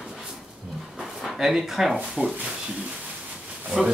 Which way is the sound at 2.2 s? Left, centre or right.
Centre.